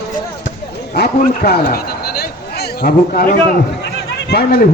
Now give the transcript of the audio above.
Abul Kalam, Abul Kalam finally.